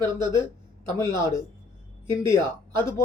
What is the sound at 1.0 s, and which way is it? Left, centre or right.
Speech, centre.